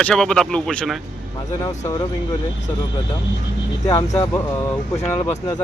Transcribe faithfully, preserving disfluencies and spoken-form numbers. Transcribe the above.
कशाबाबत आपलं उपोषण आहे? माझं नाव सौरभ इंगोले. सर्वप्रथम इथे आमचा ब अ, उपोषणाला बसण्याचा.